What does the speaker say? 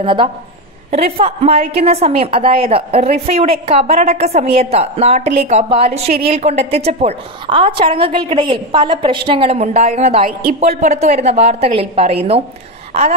റിഫ മരിക്കുന്ന സമയം, അതായത് റിഫയുടെ കബറടക്ക സമയത്ത് നാട്ടിലേക്ക് ബാലുശ്ശേരിയിൽ കൊണ്ടെത്തിച്ചപ്പോൾ ആ ചടങ്ങുകൾക്കിടയിൽ പല പ്രശ്നങ്ങളും ഉണ്ടായിരുന്നതായി ഇപ്പോൾ പുറത്തുവരുന്ന വാർത്തകളിൽ പറയുന്നു.